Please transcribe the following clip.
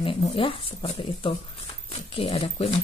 Nenekmu ya, seperti itu. Oke, ada Queen of